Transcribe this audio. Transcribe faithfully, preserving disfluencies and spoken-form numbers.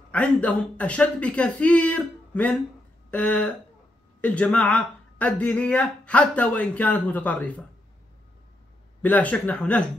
عندهم أشد بكثير من الجماعة الدينية حتى وإن كانت متطرفة. بلا شك نحن.